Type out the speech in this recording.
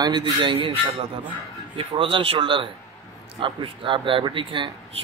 भी दी जाएंगी इंशाअल्लाह ताला। ये फ्रोज़न शोल्डर है, आप डायबिटिक हैं।